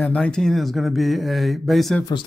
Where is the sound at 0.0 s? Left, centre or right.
Centre.